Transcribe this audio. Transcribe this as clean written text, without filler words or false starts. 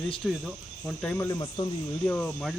ಇದಿಷ್ಟು ಇದು ಒಂದು ಟೈಮಲ್ಲಿ ಮತ್ತೊಂದು ಈ ವಿಡಿಯೋ ಮಾಡಲಿ.